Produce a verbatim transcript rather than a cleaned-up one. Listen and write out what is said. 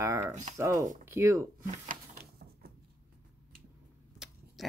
Are so cute.